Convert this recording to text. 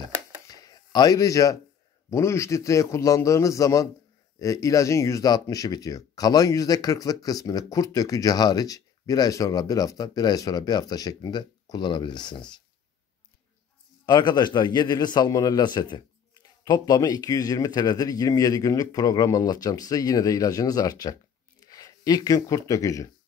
Ayrıca bunu 3 litreye kullandığınız zaman ilacın %60'ı bitiyor. Kalan %40'lık kısmını kurt dökücü hariç bir ay sonra bir hafta, bir ay sonra bir hafta şeklinde kullanabilirsiniz. Arkadaşlar 7'li salmonella seti. Toplamı 220 TL'dir. 27 günlük program anlatacağım size. Yine de ilacınız artacak. İlk gün kurt dökücü.